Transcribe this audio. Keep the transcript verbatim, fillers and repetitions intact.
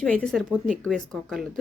అయితే సరిపోతుంది, ఎక్కువ వేసుకోకర్లేదు.